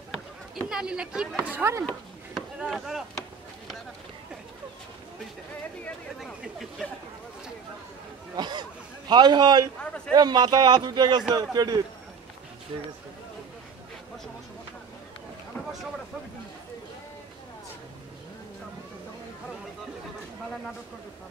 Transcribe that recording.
ইন্না লিল্লাহ, কি সরেন। হাই হাই, এ মাথায় হাত উঠে গেছে টেডির।